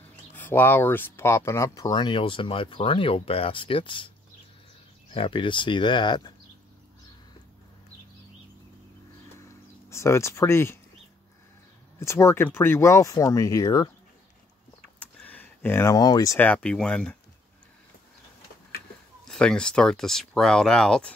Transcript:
Flowers popping up, perennials in my perennial baskets. Happy to see that. So it's working pretty well for me here. And I'm always happy when things start to sprout out.